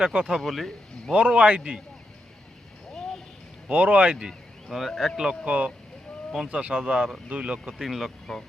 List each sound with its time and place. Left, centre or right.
0.0 s speech: centre
0.3 s speech: centre
1.1 s speech: centre
3.7 s speech: right
4.3 s speech: centre
5.5 s speech: right
7.7 s speech: centre